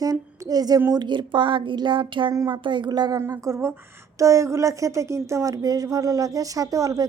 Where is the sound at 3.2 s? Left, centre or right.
Right.